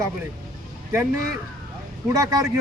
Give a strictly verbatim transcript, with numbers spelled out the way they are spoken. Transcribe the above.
साबळे त्यांनी पुढाकार घेऊन.